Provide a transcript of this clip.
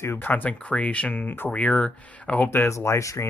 YouTube content creation career. I hope that his live stream.